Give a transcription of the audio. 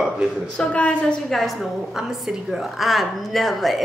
So guys, as you guys know, I'm a city girl. I've never